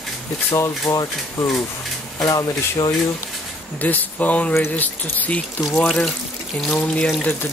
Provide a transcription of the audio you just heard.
It's all waterproof. Allow me to show you. This phone resists to seek the water in only under the